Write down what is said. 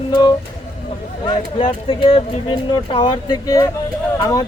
Flat থেকে, বিভিন্ন tower থেকে আমাদের।